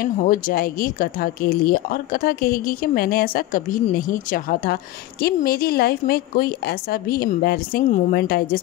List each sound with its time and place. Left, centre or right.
0.0 s speech: left